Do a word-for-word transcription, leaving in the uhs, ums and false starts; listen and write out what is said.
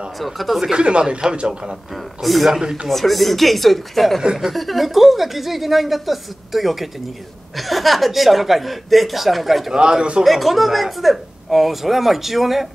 そう、片付け俺来るまでに食べちゃおうかなっていう。このグランドビッグマック。それですげえ急いで食って。向こうが気づいてないんだったらすっと避けて逃げる。下の階に。出た。下の階とか。あー、でもそうかもしれない。え、このメンツでも。ああ、それはまあ一応ね。